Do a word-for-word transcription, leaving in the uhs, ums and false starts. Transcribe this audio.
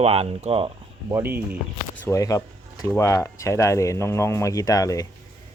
ว่านก็ body สวยครับ ถือว่าใช้ได้เลยน้องๆมากีตาร์เลย